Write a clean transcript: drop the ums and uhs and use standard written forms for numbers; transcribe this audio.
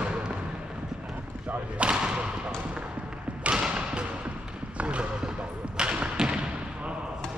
家里面用不到，技能很少用。